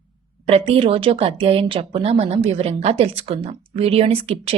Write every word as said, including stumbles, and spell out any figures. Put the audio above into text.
ప్రతిరోజు ఒక అధ్యాయం చప్పున మనం వివరంగా తెలుసుకుందాం. వీడియోని స్కిప్.